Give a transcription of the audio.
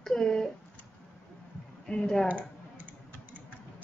എന്താ?